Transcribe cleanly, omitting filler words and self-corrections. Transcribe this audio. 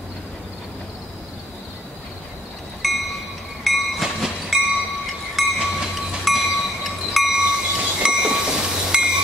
(no speech)